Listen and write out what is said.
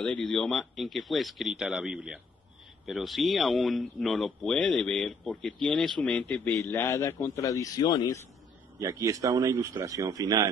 Del idioma en que fue escrita la Biblia. Pero si aún no lo puede ver porque tiene su mente velada con tradiciones, y aquí está una ilustración final.